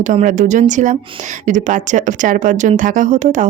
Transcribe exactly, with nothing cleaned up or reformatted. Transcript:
আমরা দুজন ছিলাম, যদি পাঁচ চার পাঁচজন থাকা হতো তাহলে।